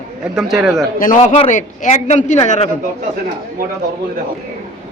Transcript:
একদম 4000। যেন offer rate একদম 3000 রাখুন।